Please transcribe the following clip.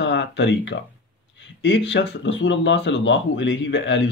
तरीका। एक शख्स रसूल अल्लाह सल्लल्लाहु अलैहि।